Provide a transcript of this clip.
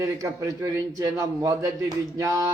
ప్రచురించిన మొదటి విజ్ఞాన.